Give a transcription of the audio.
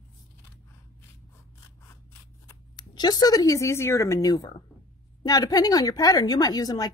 Just so that he's easier to maneuver. Now, depending on your pattern, you might use him like